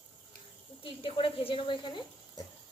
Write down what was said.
তিনটে করে ভেজে নেবো এখানে।